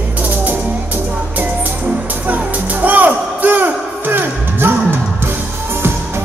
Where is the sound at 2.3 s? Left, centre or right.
Right.